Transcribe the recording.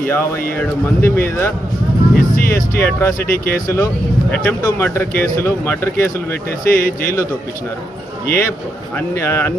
57 మంది మీద SC ST atrocity కేసులు, అటెంప్ట్ మర్డర్ కేసులు పెట్టేసి జైల్లో తోపించినారు. అన్ని.